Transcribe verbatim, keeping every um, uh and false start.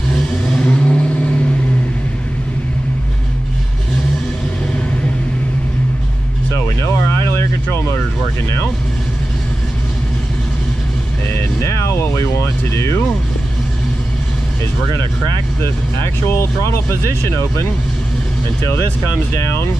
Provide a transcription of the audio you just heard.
So we know our idle air control motor is working now. And now what we want to do is we're gonna crack the actual throttle position open until this comes down.